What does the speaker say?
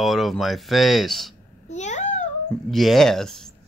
Out of my face. No. Yes.